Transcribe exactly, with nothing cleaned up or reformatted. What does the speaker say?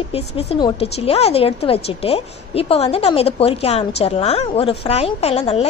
பிசு பிசுன்னு ஒட்டுச்சு இல்லையா, அதை எடுத்து வச்சுட்டு இப்போ வந்து நம்ம இதை பொரிக்க ஆரம்பிச்சிடலாம். ஒரு ஃப்ரைங் பேனில் நல்லா